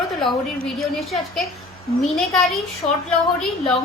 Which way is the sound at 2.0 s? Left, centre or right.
Centre.